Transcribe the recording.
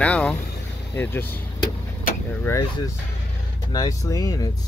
Now it rises nicely and it's